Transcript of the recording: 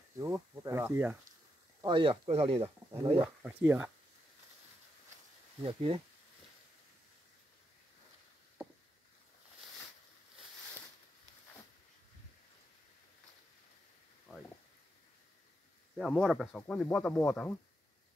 Eu vou pegar. Aqui, ó. Aí, ó, coisa linda. Aí, ó. Aqui, ó. E aqui, né? Aí. Tem amora, pessoal. Quando bota, bota, viu?